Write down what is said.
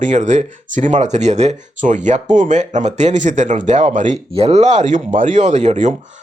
அப்படிங்கிறது சினிமாவில் தெரியாது. ஸோ எப்பவுமே நம்ம தேனிசை தென்றல் தேவா மாதிரி எல்லாரையும் மரியாதையோடையும்.